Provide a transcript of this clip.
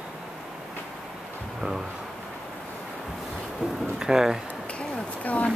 Oh. Okay. Okay, let's go on.